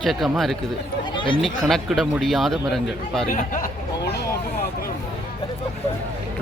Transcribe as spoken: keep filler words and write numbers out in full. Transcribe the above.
எக்கச்சக்கமாக இருக்குது. எண்ணி கணக்கிட முடியாத மரங்கள் பாருங்க.